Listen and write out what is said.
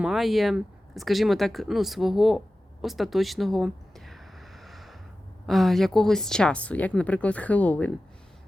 Має, скажімо так, ну, свого остаточного якогось часу, як, наприклад, Хеллоуін.